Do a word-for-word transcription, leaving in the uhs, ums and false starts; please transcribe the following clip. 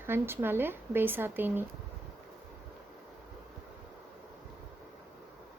ಹಂಚ್ ಮೇಲೆ ಬೇಯಿಸಾತೀನಿ.